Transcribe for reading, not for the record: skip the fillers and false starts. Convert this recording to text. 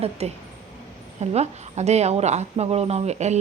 ಮಾಡುತ್ತೆ ಅಲ್ವಾ? ಅದೇ ಅವರ ಆತ್ಮಗಳು ನಾವು.